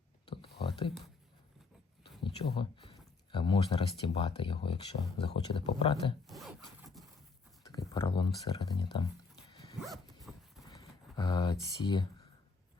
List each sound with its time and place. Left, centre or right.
0.6 s a sound: centre
2.0 s speech: centre
6.2 s zipper: centre
7.6 s a sound: centre
9.8 s dog: centre
10.6 s typing: centre